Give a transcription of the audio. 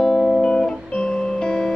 (no speech)